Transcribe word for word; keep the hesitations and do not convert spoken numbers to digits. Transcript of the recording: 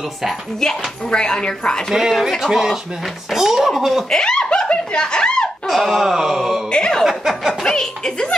Little sack. Yeah, right on your crotch. Merry like Christmas. Ooh. Ew. Oh. Ew. Wait, is this